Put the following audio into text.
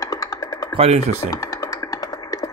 Quite interesting.